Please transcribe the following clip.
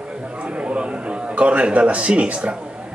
Corner dalla sinistra.